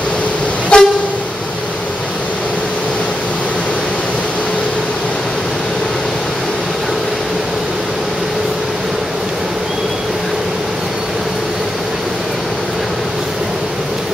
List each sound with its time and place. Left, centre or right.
0.7 s vehicle: left